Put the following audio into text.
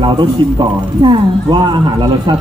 เราต้องชิมก่อน ค่ะ ว่าอาหารเรารสชาติ